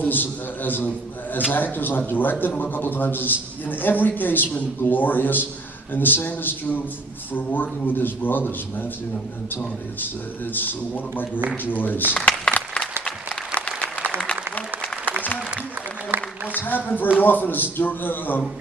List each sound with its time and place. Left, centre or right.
0.0 s a man's voice: left
10.5 s a man's voice: left
12.3 s applause: left
13.7 s a sound: right
14.2 s applause: left
16.1 s a sound: right
16.5 s a man's voice: left